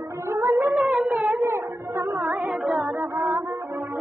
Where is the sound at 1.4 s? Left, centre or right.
Right.